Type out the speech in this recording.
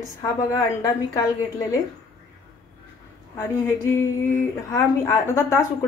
हा बघा अंडा मी काल घेतलेले आणि हे जी हा मी अर्धा तास उकड.